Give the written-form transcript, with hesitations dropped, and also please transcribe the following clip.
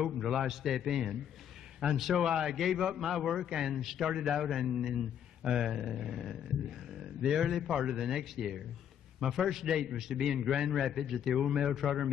Open till I step in. And so I gave up my work and started out, and in the early part of the next year, my first date was to be in Grand Rapids at the old Mail Trotter.